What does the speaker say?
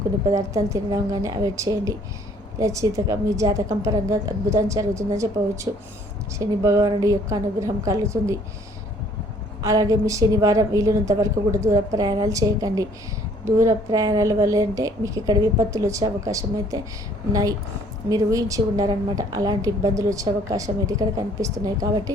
కొన్ని పదార్థాలు తినడం కానీ అవాయిడ్ చేయండి. ఇలా మీ జాతకం పరంగా అద్భుతం జరుగుతుందని చెప్పవచ్చు. శని భగవానుడి యొక్క అనుగ్రహం కలుగుతుంది. అలాగే మీ శనివారం వీలునంత వరకు కూడా దూర ప్రయాణాలు చేయకండి. దూర ప్రయాణాల వల్ల అంటే మీకు ఇక్కడ విపత్తులు వచ్చే అవకాశం అయితే ఉన్నాయి. మీరు ఊహించి ఉన్నారనమాట. అలాంటి ఇబ్బందులు వచ్చే అవకాశం అయితే ఇక్కడ కనిపిస్తున్నాయి. కాబట్టి.